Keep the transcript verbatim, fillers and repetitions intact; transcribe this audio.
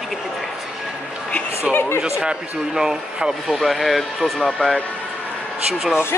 So we're just happy to, you know, have a roof over our head, clothes on our back, shoes on our feet.